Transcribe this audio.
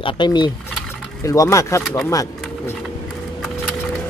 อัดไม่มี หลวมมากครับหลวมมาก